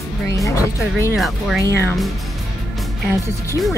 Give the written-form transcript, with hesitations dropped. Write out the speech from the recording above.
Rain actually started raining about 4 a.m. and it's just accumulated.